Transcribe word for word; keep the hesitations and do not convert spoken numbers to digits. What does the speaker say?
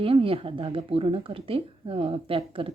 मी हा धागा पूर्ण करते, पॅक करते.